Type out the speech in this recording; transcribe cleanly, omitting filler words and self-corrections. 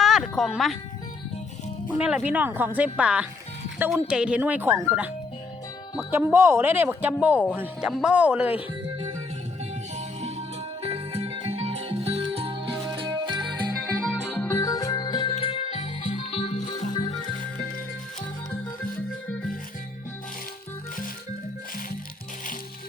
ดของมา มึงนี่แหละพี่น้องของใส่ป่าแต่อุ่นใจเถหน่วยของพุ่นนะ บักจัมโบ้เลยเด้บักจัมโบ้จัมโบ้เลย